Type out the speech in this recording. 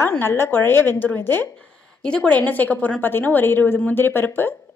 நல்லா குழைய வெந்துடும் இது. இது கூட என்ன சேர்க்க போகிறோம்னு பார்த்தீங்கன்னா ஒரு 20 முந்திரி பருப்பு.